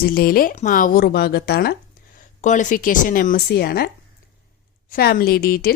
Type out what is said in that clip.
ജില്ലയിലെ മാവൂർ ഭാഗത്താണ്. Qualification MSc ആണ്. Family detail.